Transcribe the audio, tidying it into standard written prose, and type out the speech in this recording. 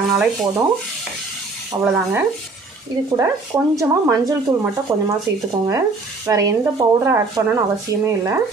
போதும், அவ்வளோதாங்க. இது கூட கொஞ்சமாக மஞ்சள் தூள் மட்டும் கொஞ்சமாக சேர்த்துக்கோங்க. வேறு எந்த பவுடரும் ஆட் பண்ணணும்னு அவசியமே இல்லை.